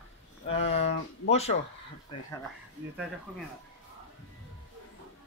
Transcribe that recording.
摸手，等一下来，你在这后面来。